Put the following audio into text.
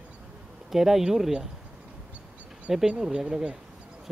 Que era Inurria. Pepe Inurria, creo que era.